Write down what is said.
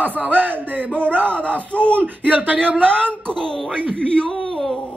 Verde, morada, azul y el tenía blanco. ¡Ay, Dios!